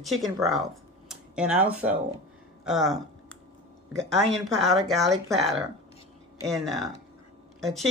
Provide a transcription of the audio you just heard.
Chicken broth, and also onion powder, garlic powder, and a